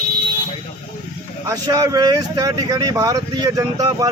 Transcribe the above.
अशा वेळेस त्या ठिकाणी भारतीय जनता पार्टी.